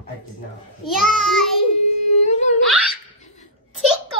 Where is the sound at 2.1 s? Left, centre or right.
Centre.